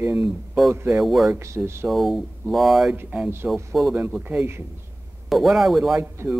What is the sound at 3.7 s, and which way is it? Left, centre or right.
Speech, centre.